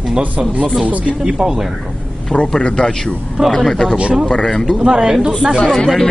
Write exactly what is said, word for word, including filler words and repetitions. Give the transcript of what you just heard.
Носовський і Павленко. Про передачу Про передачу предмета договору в оренду. В оренду на сорок дев'ять.